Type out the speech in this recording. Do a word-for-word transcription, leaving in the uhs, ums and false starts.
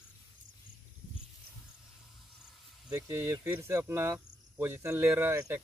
देखिए ये फिर से अपना पोजीशन ले रहा है अटैक।